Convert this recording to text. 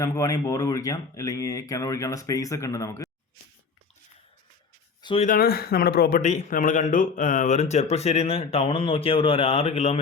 നമുക്ക് വേണമെങ്കിൽ ബോറ് കുഴിക്കാം, അല്ലെങ്കിൽ കിണർ കുഴിക്കാനുള്ള സ്പേസ് ഒക്കെ ഉണ്ട് നമുക്ക്. സോ ഇതാണ് നമ്മുടെ പ്രോപ്പർട്ടി. നമ്മൾ കണ്ടു. വെറും ചെർപ്പുളശ്ശേരിയിൽ നിന്ന് ടൗണിൽ നോക്കിയാൽ ഒരു 6 കിലോമീറ്റർ.